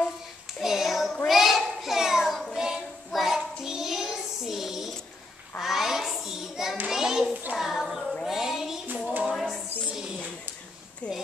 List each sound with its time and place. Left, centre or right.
0.6 s child singing: centre
1.2 s children playing: centre
2.5 s child singing: centre
6.9 s hands: centre
7.5 s child singing: centre
9.2 s a sound: centre
11.0 s a sound: left